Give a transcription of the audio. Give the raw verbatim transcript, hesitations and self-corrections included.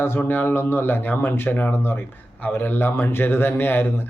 പുണ്യാളനൊന്നുമല്ല, ഞാൻ മനുഷ്യനാണെന്ന് പറയും. അവരെല്ലാം മനുഷ്യർ തന്നെയായിരുന്നു.